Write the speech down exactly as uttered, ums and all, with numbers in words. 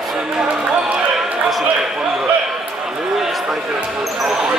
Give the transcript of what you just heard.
Jersey number पन्ध्रले स्पाइकरको ठाउँ।